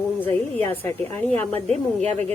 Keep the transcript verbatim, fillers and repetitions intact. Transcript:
होऊन जाईल यासाठी. आणि यामध्ये मुंग्या वगैरे.